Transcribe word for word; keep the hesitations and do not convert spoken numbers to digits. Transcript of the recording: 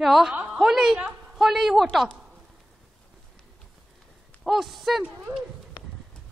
Ja, håll i, håll i hårt då. Och sen.